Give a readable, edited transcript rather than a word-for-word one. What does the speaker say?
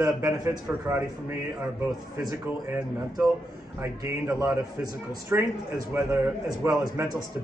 The benefits for karate for me are both physical and mental. I gained a lot of physical strength as well as mental stability.